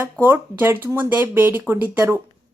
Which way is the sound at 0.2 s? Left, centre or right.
Right.